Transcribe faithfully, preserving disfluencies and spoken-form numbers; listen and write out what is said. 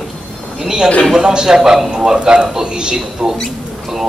Ini yang berwenang siapa mengeluarkan atau izin untuk pengeluaran?